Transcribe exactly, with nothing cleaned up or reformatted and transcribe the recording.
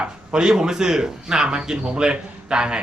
พอดีผมไปซื้อน้ำมากินผมเลยจ่ายให้